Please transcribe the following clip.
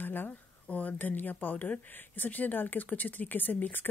और धनिया पाउडर, ये सब चीज़ें डाल के इसको अच्छे तरीके से मिक्स।